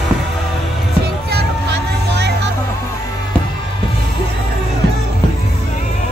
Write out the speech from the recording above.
진짜로 가는 거야?